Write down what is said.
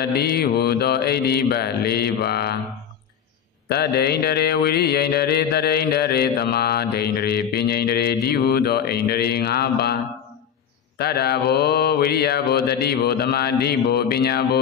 တည်းဟူသော ဣဒ္ဓိပါဒ်လေးပါး၊ သဒ္ဓိန္ဒြေ ဝီရိယိန္ဒြေ သတိန္ဒြေ သမာဓိန္ဒြေ ပညိန္ဒြေတည်းဟူသော ဣန္ဒြေငါးပါး၊ သဒ္ဓါဖို့ ဝီရိယဖို့ သတိဖို့ သမာဓိဖို့ ပညာဖို